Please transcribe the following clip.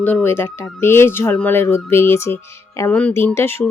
ওয়েদারটা, বেশ ঝলমলে রোদ বেরিয়েছে। এমন দিনটা শুরু।